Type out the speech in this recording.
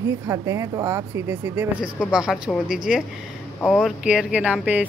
ही खाते हैं। तो आप सीधे सीधे बस इसको बाहर छोड़ दीजिए और केयर के नाम पे।